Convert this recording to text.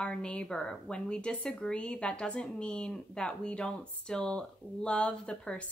Our neighbor. When we disagree, that doesn't mean that we don't still love the person.